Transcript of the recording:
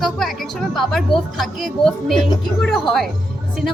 কাকু এক এক সময় বাবার গোফ থাকে, গোফ নেই, কি করে হয়? সিনেমা।